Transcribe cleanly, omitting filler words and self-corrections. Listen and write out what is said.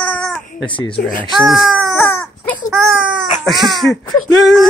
Let's see his reactions.